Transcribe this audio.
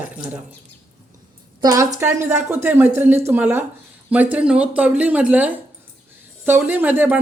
टाकणार आहोत. तर आज काय मी दाखवते मैत्रिणी तुम्हाला, मैत्रिणी, तवलीमध्ये.